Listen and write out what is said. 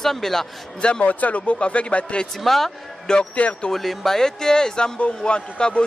Sambela Nzambe akotia loboko avec batraitement, docteur tolemba ye te, eza mbongo en tout cas.